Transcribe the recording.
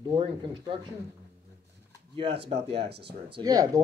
During construction? You asked about the access road, so Yeah,